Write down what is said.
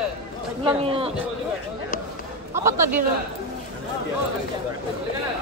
Lang ya. Apat na din.